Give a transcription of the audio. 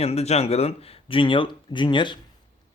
Yanında Jungle'ın Junior.